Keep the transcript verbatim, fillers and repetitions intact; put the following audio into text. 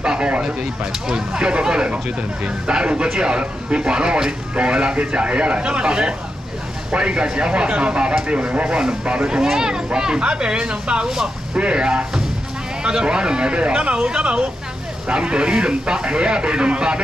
百块。那个一百贵吗？六个可能。我觉得很便宜。来五个就好了，规盘拢予你，五个人去食虾仔来，两百块。我应该是要花三百较对呢，我花两百要创啊，我紧。啊，卖两百有无？几个啊？我两个买哦。这嘛有，这嘛有。人道你两百，虾仔卖两百。